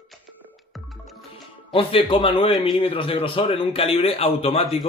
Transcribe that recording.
11,9 milímetros de grosor en un calibre automático.